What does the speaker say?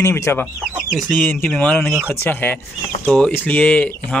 नहीं बचा हुआ, तो इसलिए इनके बीमार होने का ख़दशा है। तो इसलिए यहाँ।